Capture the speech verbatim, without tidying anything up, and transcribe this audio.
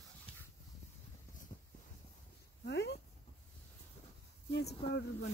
है। यहाँ चाहिँ पाउडर।